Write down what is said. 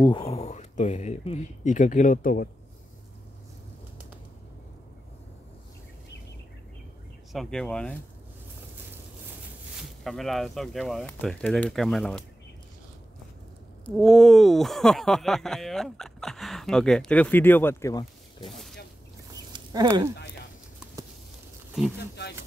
对，1个 kilo 多。送给我呢？卡梅拉送给我呢？对，在这个卡梅拉。哇！ Oke，这个 video buat ke 吗？